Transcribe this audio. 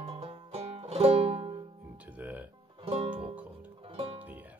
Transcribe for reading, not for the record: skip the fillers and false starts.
Into the 4 chord, the F.